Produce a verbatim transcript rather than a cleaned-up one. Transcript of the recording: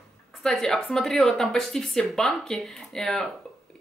Кстати, обсмотрела там почти все банки.